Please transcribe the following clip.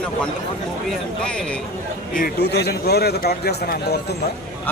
Wonderful movie అంటే. ఈ 2000 క్రోర్ ఏదో కలెక్ట్ చేస్తాను, అంత వస్తుందా?